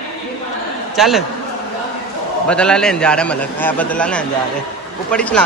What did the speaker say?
चल बदला लेने जा रहा है मलक, है बदला लेने जा रहे हैं। ऊपर ही चला।